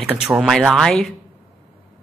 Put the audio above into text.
Control my life.